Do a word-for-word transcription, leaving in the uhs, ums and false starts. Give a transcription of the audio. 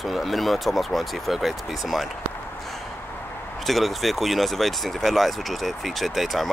A minimum of twelve months warranty for a greater peace of mind. If you take a look at this vehicle, you notice a very distinctive headlights, which also feature daytime.